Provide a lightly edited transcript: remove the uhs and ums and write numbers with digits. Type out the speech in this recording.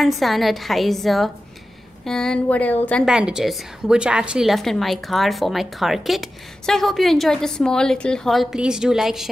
Hand sanitizer, and what else? And bandages, which I actually left in my car for my car kit. So I hope you enjoyed this small little haul. Please do like, share.